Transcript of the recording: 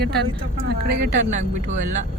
ಆ ಕಡೆಗೆ ಟರ್ನ್ ಆಗಿಬಿಟ್ವು ಎಲ್ಲ.